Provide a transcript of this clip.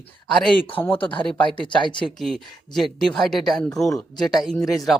আর এই ক্ষমতাধারী পার্টি চাইছে কি যে divided and rule, যেটা ইংরেজরা।